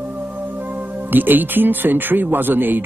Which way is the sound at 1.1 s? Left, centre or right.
Right.